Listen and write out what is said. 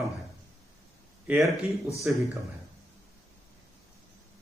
है, एयर की उससे भी कम है।